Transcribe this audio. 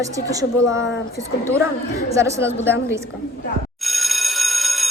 Ось тільки що була фізкультура, зараз у нас буде англійська.